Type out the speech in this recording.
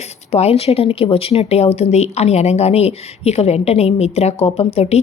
Spoil చేయడానికి వచ్చినట్టే అవుతుంది అని అనగానే ఇక వెంటనే మిత్ర కోపంతో.